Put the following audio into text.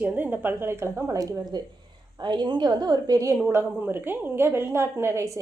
வந்து இந்த பல்கலைக்கழகம் வழங்கி வருது. இங்கே வந்து ஒரு பெரிய நூலகமும் இருக்குது. இங்கே வெளிநாட்டினரை.